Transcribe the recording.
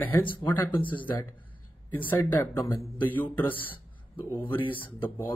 Hence, what happens is that inside the abdomen, the uterus, the ovaries, the